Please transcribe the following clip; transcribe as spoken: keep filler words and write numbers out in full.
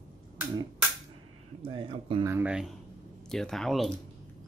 Đây ốc còn nặng đây, chưa tháo luôn.